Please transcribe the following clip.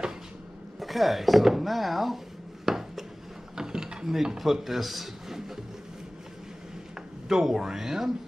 Okay, so now I need to put this door in.